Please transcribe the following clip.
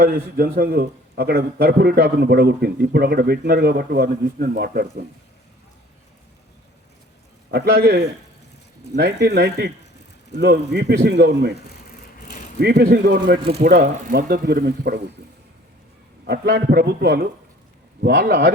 చేసి జనసంఘ్ అక్కడ కర్పూరి ఠాకూర్ను పడగొట్టింది. ఇప్పుడు అక్కడ పెట్టినారు కాబట్టి వారిని చూసి నేను మాట్లాడుతున్నాను. అట్లాగే 1990లో విపి సింగ్ గవర్నమెంట్ను కూడా మద్దతు విరమించి పడగొట్టింది. అట్లాంటి ప్రభుత్వాలు వాళ్ళ.